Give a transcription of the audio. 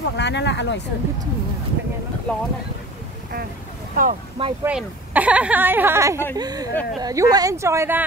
บอกร้านนั้นละอร่อยสุด คิดถึงอ่ะ เป็นไงบ้างร้อนอ่ะ อ่ะ Oh, my friend. Hi, hi. You will enjoy that.